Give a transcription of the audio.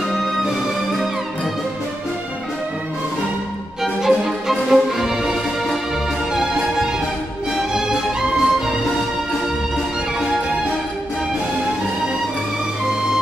(no speech)